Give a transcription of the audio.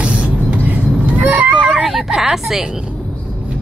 What are you passing?